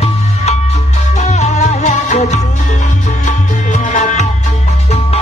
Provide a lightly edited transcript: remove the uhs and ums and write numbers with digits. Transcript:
Malah yang kecil.